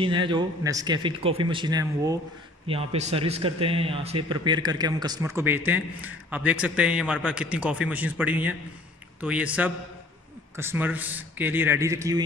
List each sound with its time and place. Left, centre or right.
0.0 s a man's voice: centre